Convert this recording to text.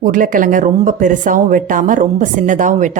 உருளைக்கிழங்க ரொம்ப பெருசாகவும் வெட்டாமல் ரொம்ப சின்னதாகவும் வெட்டாமல்.